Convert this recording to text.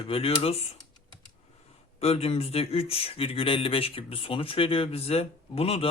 Bölüyoruz. Böldüğümüzde 3,55 gibi bir sonuç veriyor bize. Bunu da